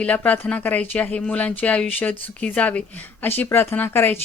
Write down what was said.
प्रार्थना करायची आहे. मुलांचे आयुष्य सुखी जावे अशी प्रार्थना करायची.